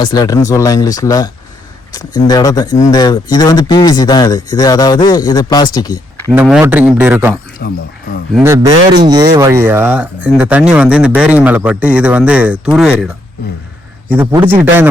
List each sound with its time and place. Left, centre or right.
0.0 s speech: centre
6.3 s speech: centre
7.6 s speech: left
8.3 s a man's voice: centre
14.1 s a man's voice: centre